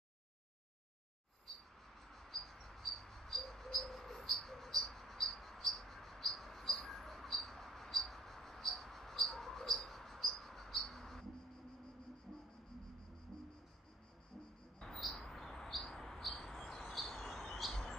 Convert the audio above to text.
(no speech)